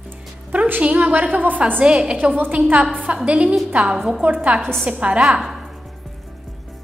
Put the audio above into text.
Prontinho, agora o que eu vou fazer é que eu vou tentar delimitar, eu vou cortar aqui, separar.